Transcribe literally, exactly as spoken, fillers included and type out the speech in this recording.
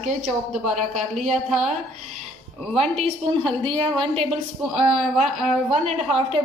के चॉप दोबारा कर लिया था। वन टीस्पून हल्दी है, one table spoon one and half table.